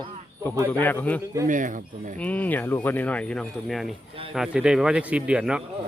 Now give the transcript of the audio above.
ตัวผู้ตัวแม่ก็คือ ตัวแม่ครับตัวแม่ เนี่ยลูกคนน้อยๆพี่น้องตัวแม่นี่อาจจะได้ไปว่าจัก10 เดือนเนาะ